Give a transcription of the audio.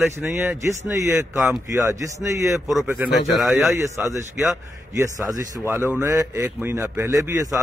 नहीं है। जिसने ये काम किया, जिसने ये प्रोपेगेंडा चलाया, ये साजिश किया, ये साजिश वालों ने एक महीना पहले भी ये।